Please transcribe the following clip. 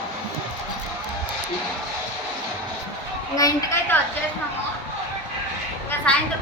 ఇంకా ఇంటికైతే వచ్చేసినాము. ఇంకా సాయంత్రం.